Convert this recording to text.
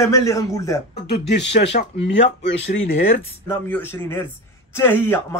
الثمن اللي غنقول دابا، التردد ديال الشاشة 120 هرتز، 120 هرتز حتى هي. ما.